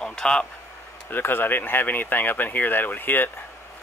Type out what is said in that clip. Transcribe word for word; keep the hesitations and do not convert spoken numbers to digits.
On top is because I didn't have anything up in here that it would hit.